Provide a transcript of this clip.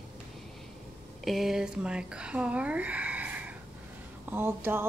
Is my car all dolled.